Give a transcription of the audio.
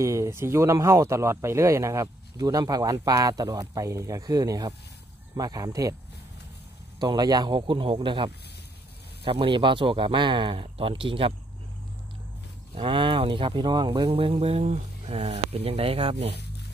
สิอยู่นำเฮาตลอดไปเลยนะครับ อยู่นำผักหวานป่าตลอดไปนี่ก็คือนี่ครับ มะขามเทศ ตรงระยะ6 คูณ 6นะครับ ครับ มื้อนี้บ่าวโซ่ก็มาตอนกิ่งครับ อ้าว นี่ครับพี่น้อง เบิ่ง เบิ่ง เบิ่ง เป็นจังไดครับนี่